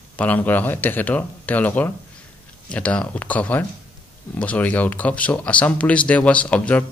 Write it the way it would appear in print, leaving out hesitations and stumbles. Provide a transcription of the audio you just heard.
পালন কৰা হয়। তেওঁলোকৰ এটা উৎসৱ হয়, বছৰেকীয়া উৎসৱ। So Assam Police Day was observe.